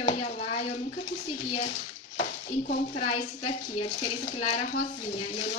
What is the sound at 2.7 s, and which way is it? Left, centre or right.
Speech, left.